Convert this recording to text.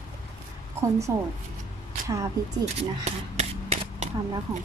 คนโสด ชาวพิจิกนะคะ ความรักของ